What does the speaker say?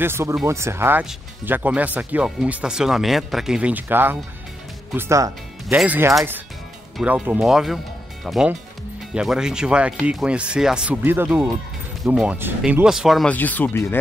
Sobre o Monte Serrat, já começa aqui, ó, com um estacionamento para quem vem de carro. Custa R$ 10 por automóvel, tá bom? E agora a gente vai aqui conhecer a subida do monte. Tem duas formas de subir, né?